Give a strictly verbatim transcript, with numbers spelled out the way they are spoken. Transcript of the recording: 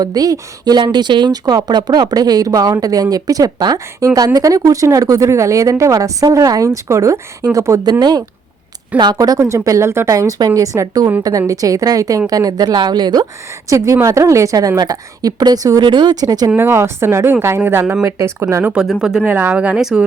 ఇలాంటివి చేయించుకో అప్పుడప్పుడు, అప్పుడే హెయిర్ బాగుంటుంది అని చెప్పి చెప్పా. ఇంకా అందుకనే కూర్చున్నాడు కుదురుగా, లేదంటే వాడు అస్సలు రాయించుకోడు. ఇంకా పొద్దున్నే నాకు కూడా కొంచెం పిల్లలతో టైం స్పెండ్ చేసినట్టు ఉంటుందండి. చైత్ర అయితే ఇంకా నిద్ర లావలేదు, చిద్వి మాత్రం లేచాడనమాట. ఇప్పుడే సూర్యుడు చిన్న చిన్నగా వస్తున్నాడు. ఇంకా ఆయనకు దండం పెట్టేసుకున్నాను. పొద్దున పొద్దున్నే లేవగానే సూర్యుడు.